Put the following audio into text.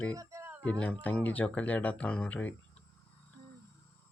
ಇಲ್ಲಿ ನಮ್ಮ ತಂಗಿ ಜೋಕಾಲಿ ಆಡತ್ತಾಳ ನೋಡ್ರಿ.